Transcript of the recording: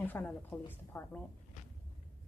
In front of the police department.